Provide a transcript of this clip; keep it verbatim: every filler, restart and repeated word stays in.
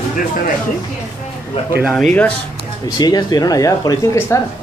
¿Están aquí? Que las amigas, pues sí, ellas estuvieron allá, por ahí tienen que estar.